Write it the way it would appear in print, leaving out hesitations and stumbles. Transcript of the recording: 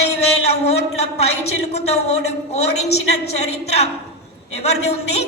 50,000 ఓట్ల పై చిలుకుతో ఓడించిన చరిత్ర ఎవరిది ఉంది?